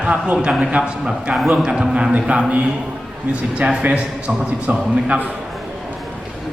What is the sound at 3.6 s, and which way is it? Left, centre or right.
A man's voice, right.